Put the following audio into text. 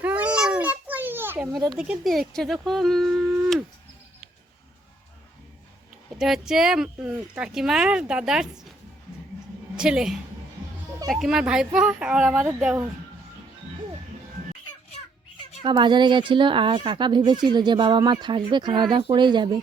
ক্যামেরার দিকে দেখছে দেখো। এটা হচ্ছে কাকিমার দাদার ছেলে, কাকিমার ভাইপো আর আমাদের দেওর। কাকা বাজারে গেছিলো আর কাকা ভেবেছিল যে বাবা মা থাকবে, খাওয়া দাওয়া করেই যাবে।